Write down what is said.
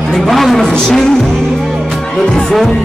En ik baalde met gezin, met die vorm.